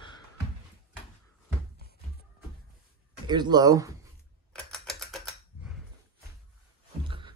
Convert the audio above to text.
Here's low.